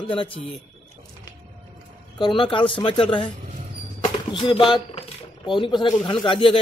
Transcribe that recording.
देना चाहिए। कोरोना काल समय चल रहा है। दूसरी बात, पौनी पसरा का उद्घाटन करा दिया गया।